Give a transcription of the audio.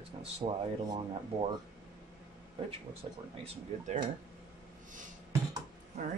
It's going to slide along that bore, which looks like we're nice and good there. All right.